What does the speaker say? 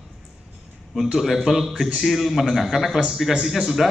Untuk level kecil menengah, karena klasifikasinya sudah.